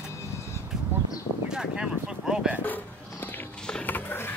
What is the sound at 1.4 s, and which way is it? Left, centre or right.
Speech, centre.